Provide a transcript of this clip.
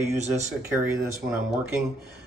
I use this, I carry this when I'm working.